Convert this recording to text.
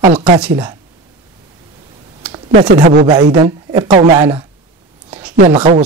القاتلة. لا تذهبوا بعيدا، ابقوا معنا للغوص.